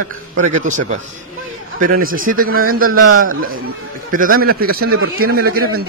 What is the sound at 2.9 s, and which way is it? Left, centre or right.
Speech, right.